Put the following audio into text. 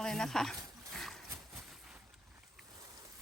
เลยนะคะ